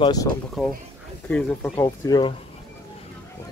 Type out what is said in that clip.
Fleisch am Verkauf, Käse verkauft hier.